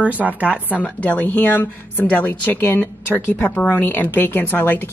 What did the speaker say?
So I've got some deli ham, some deli chicken, turkey pepperoni, and bacon. So I like to keep